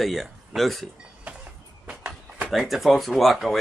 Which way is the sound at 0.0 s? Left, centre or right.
Centre.